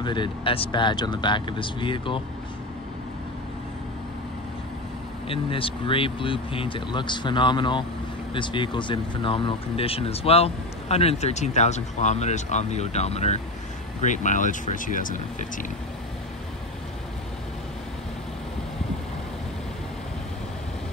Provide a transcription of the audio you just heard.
Coveted S badge on the back of this vehicle. In this gray blue paint, it looks phenomenal. This vehicle's in phenomenal condition as well. 113,000 kilometers on the odometer. Great mileage for a 2015.